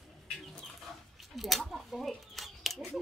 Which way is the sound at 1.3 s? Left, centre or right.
Centre.